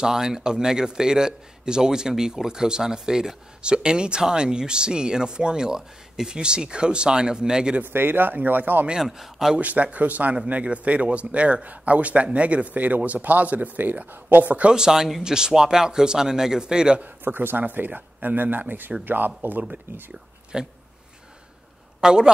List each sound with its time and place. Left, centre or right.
0.0 s speech: centre
7.8 s speech: right
9.0 s a man's voice: centre
9.6 s speech: right
14.4 s speech: right
14.7 s a man's voice: centre
17.0 s speech: right
20.5 s speech: centre
22.0 s a man's voice: right